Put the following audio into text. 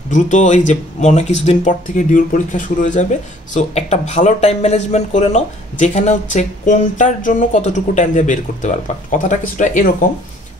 দ্রুত এই যে মনে হয় কিছুদিন পর থেকে ডিউর পরীক্ষা শুরু হয়ে যাবে। সো একটা ভালো টাইম ম্যানেজমেন্ট করে নাও, যেখানে হচ্ছে কোনটার জন্য কতটুকু টাইম দিয়ে বের করতে পারবা। কথাটা কিছুটা এরকম।